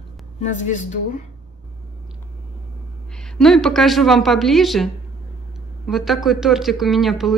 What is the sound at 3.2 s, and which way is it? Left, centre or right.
Speech, centre.